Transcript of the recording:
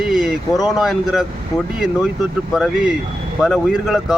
Corona என்கிற கொடிய நோய் தொற்று பரவி பல உயிர்களை.